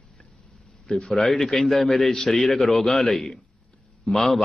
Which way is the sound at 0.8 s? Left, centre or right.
Centre.